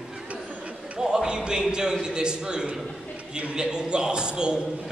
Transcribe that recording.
What have you been doing to this room, you little rascal?